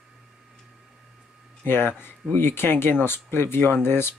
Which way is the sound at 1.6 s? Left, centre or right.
Left.